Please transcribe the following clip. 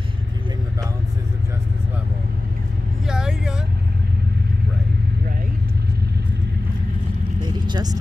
Keeping the balances of justice level. Yeah, yeah. Right. Right. Lady Justice.